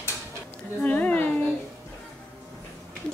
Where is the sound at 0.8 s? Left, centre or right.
Left.